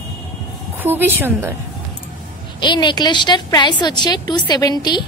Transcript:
খুবই সুন্দর। এই নেকলেসটার প্রাইস হচ্ছে 270।